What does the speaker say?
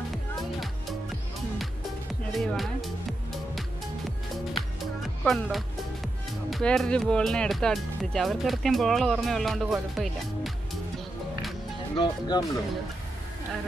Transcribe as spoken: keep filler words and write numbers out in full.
എറിയുവാണേ. കൊണ്ടോ? വേറൊരു ബോളിനെ എടുത്ത് അടുത്ത് അവർക്ക് കൃത്യം ബോൾ ഓർമ്മയുള്ളതുകൊണ്ട് കുഴപ്പമില്ല. No, gamlo.